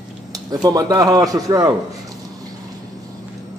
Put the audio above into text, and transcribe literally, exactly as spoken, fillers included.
And for my diehard subscribers.